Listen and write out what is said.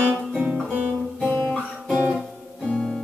(no speech)